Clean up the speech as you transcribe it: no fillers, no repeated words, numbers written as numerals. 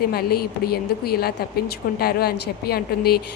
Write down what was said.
మళ్ళీ ఇప్పుడు ఎందుకు ఇలా తప్పించుకుంటారు అని చెప్పి అంటుంది.